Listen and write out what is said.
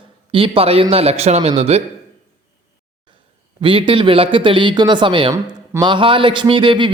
ഈ പറയുന്ന ലക്ഷണമെന്നത്. വീട്ടിൽ വിളക്ക് തെളിയിക്കുന്ന സമയം മഹാലക്ഷ്മി ദേവി.